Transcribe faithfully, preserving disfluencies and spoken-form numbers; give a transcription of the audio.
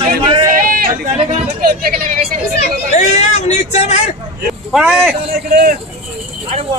ए, बाहेर.